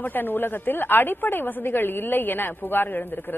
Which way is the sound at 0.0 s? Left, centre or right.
Left.